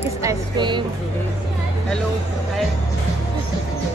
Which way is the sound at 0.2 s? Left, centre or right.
Centre.